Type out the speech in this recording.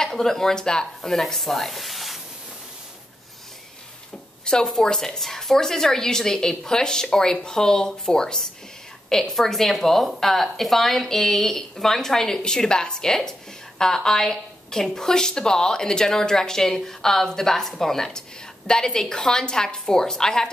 A little bit more into that on the next slide. So forces. Forces are usually a push or a pull force. For example, if I'm trying to shoot a basket, I can push the ball in the general direction of the basketball net. That is a contact force. I have to